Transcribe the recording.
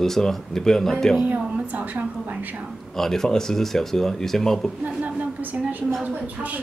是吗？你不要拿掉。没有，我们早上和晚上。啊，你放24小时啊，有些猫不。那不行，那只猫就会去吃。